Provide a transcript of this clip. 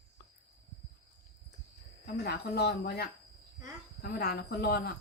ธรรมดาคนรอนบ่เนี่ย ฮะ ธรรมดานะคนรอนอ่ะ